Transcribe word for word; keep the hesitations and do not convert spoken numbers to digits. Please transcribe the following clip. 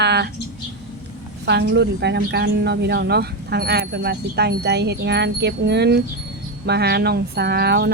ฟังรุ่นไปนำกันเนาะพี่น้องเนาะทางอ้ายเพิ่นว่าสิตั้งใจเฮ็ดงานเก็บเงิน มาหาน้องสาว